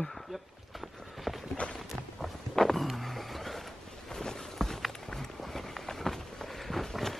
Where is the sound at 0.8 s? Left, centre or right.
Centre.